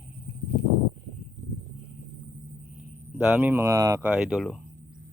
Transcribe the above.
Dami mga ka-idol oh.